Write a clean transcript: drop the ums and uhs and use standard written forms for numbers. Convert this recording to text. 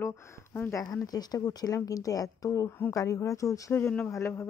আমি দেখানোর চেষ্টা করছিলাম, কিন্তু এত গাড়ি ঘোড়া চলছিল জন্য ভালোভাবে।